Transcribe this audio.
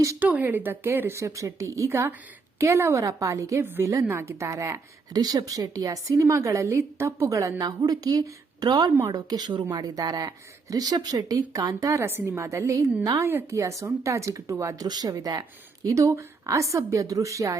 ಇಷ್ಟು ಹೇಳಿದ್ದಕ್ಕೆ ರಿಷಬ್ ಶೆಟ್ಟಿ ಈಗ ಕೆಲವರ ಪಾಲಿಗೆ ವಿಲನ್ ಆಗಿದ್ದಾರೆ. ರಿಷಬ್ ಶೆಟ್ಟಿಯ ಸಿನಿಮಾಗಳಲ್ಲಿ ತಪ್ಪುಗಳನ್ನ ಹುಡುಕಿ ಟ್ರಾಲ್ ಮಾಡೋಕೆ ಶುರು ಮಾಡಿದ್ದಾರೆ. ರಿಷಬ್ ಶೆಟ್ಟಿ ಕಾಂತಾರ ಸಿನಿಮಾದಲ್ಲಿ ನಾಯಕಿಯ ಸೊಂಟ ಜಿಗುಟುವ ದೃಶ್ಯವಿದೆ. ಇದು ಅಸಭ್ಯ ದೃಶ್ಯ.